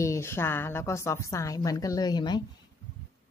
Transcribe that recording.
ชาแล้วก็ soft sign เหมือนกันเลยเห็นไหม